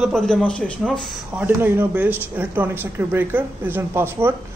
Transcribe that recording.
The project demonstration of Arduino Uno based electronic circuit breaker based on password.